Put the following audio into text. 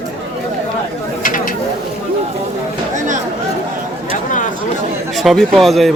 সবই পাওয়া যায়।